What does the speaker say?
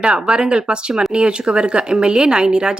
వరంగల్ పశ్చిమ నియోజకవర్గ ఎమ్మెల్యే నాయిని.